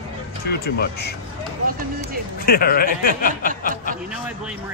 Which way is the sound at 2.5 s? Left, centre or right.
Left.